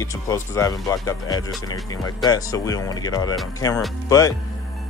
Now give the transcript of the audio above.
Get too close because I haven't blocked out the address and everything like that, so we don't want to get all that on camera. But